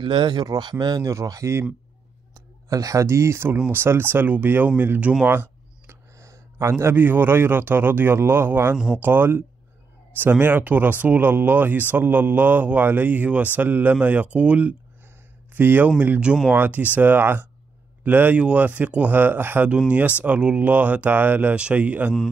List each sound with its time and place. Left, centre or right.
0.5 s speech: right
1.1 s speech: right
2.7 s speech: right
5.2 s a sound: right
6.1 s speech: right
8.7 s speech: centre
9.0 s speech: right
15.5 s speech: right
19.9 s speech: right
21.5 s speech: right